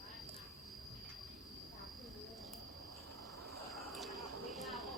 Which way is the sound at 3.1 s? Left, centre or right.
Right.